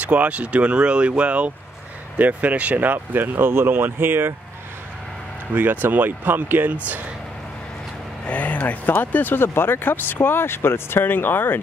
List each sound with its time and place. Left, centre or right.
0.0 s speech: right
5.5 s speech: right
8.3 s speech: left